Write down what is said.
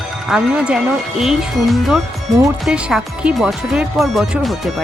আমিও যেন এই সুন্দর মুহূর্তের সাক্ষী বছরের পর বছর হতে পারি।